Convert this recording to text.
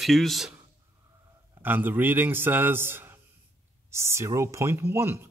Fuse, and the reading says 0.1.